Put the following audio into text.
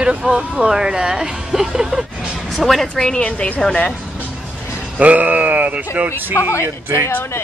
Beautiful Florida. So when it's rainy in Daytona. There's no T in Daytona.